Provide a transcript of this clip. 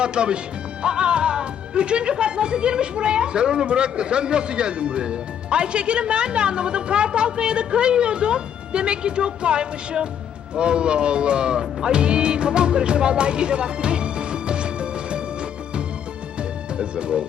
Atlamış. Aa, üçüncü kat nasıl girmiş buraya? Sen onu bırak da sen nasıl geldin buraya ya? Ay şekerim ben de anlamadım. Kartalkaya'da kayıyordum. Demek ki çok kaymışım. Allah Allah. Ay kafam karıştı vallahi gece vakti be. Kızım.